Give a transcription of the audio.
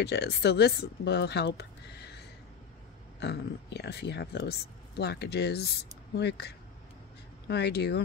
So this will help, yeah, if you have those blockages like I do.